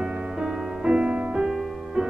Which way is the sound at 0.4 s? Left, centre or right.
Centre.